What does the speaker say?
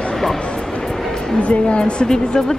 Box. Zega and Sudeep is over.